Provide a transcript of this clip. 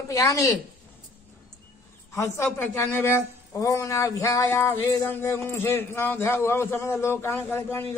समर्पयामि। हस्त प्रख्याने ओम नाभ्याया वेदं देवं शेष्णो धौ समलोकान् कल्पयामि।